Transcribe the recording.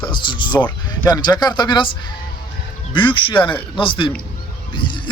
Zor. Yani Jakarta biraz büyük, yani nasıl diyeyim?